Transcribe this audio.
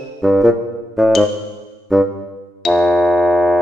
(no speech)